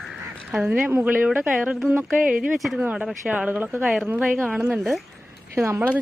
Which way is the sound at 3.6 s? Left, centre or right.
Right.